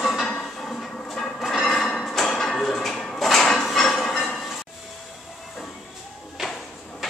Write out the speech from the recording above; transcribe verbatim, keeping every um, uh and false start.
Yeah.